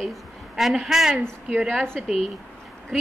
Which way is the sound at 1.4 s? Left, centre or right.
Centre.